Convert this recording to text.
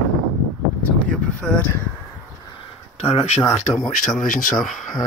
To your preferred direction. I don't watch television, so.